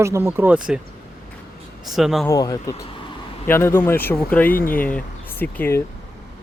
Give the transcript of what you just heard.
Кожному кроці синагоги тут. Я не думаю, що в Україні стільки.